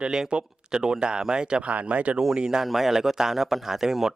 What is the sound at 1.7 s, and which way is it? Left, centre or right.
Speech, right.